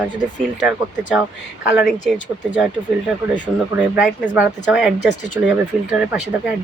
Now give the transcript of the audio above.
যদি ফিল্টার করতে চাও, কালারিং চেঞ্জ করতে চাও, একটু ফিল্টার করে সুন্দর করে ব্রাইটনেস বাড়াতে চাও, অ্যাডজাস্টে চলে যাবে। ফিল্টারের পাশে দেখো।